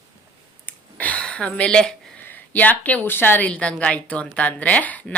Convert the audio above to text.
ಆಮೇಲೆ ಯಾಕೆ ಹುಷಾರಿಲ್ದಂಗಾಯ್ತು ಅಂತ ಅಂದರೆ.